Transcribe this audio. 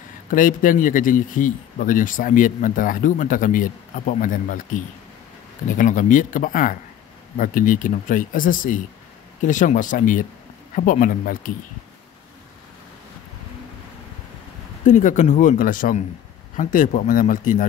Kalai peteng ye ka jing khi ba ka jing samiet manta hadu manta kamiet apa mandan malki. Kini kalong kamiet ka baar ba kini kinong trai SSA kila syong ba samiet hapa mandan malki. Kini ka kanhuan kala song hangte po mandan malki na.